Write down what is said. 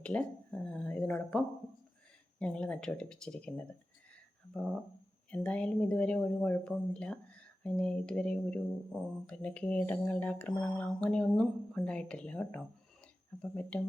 ഇതിനോടൊപ്പം ഞങ്ങൾ നട്ടുപിടിപ്പിച്ചിരിക്കുന്നത്. അപ്പോൾ എന്തായാലും ഇതുവരെ ഒരു കുഴപ്പവുമില്ല. അതിന് ഇതുവരെ ഒരു പിന്നെ കീടങ്ങളുടെ ആക്രമണങ്ങളോ അങ്ങനെയൊന്നും ഉണ്ടായിട്ടില്ല കേട്ടോ. അപ്പം ഏറ്റവും.